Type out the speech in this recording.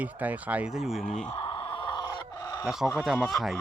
ไก่ไข่จะอยู่อย่างนี้ แล้วเขาก็จะมาไข่